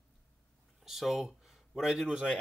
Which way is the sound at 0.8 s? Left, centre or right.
Centre.